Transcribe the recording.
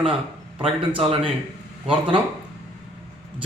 ప్రకటించాలని కోరుతున్నాం.